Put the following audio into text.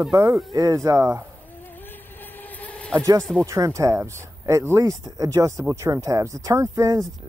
The boat is adjustable trim tabs, at least adjustable trim tabs. The turn fins,